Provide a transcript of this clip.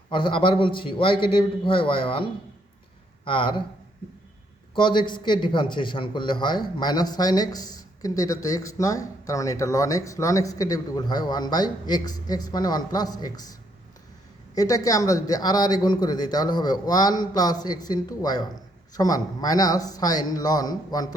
অর্থাৎ আবার বলছি, ওয়াইকে ডেরিভেটিভ হয় ওয়াই ওয়ান, আর কজ এক্সকে ডিফারেন্সিয়েশন করলে হয় minus sine x, কিন্তু এটা তো এক্স নয়, তার মানে এটা loan x. Loan এক্সকে ডেরিভেটিভ হয় one by x, x মানে one plus x. এটাকে আমরা যদি আর আর গুণ করে দিই, তাহলে হবে one plus x into y one সমান minus sine ln one.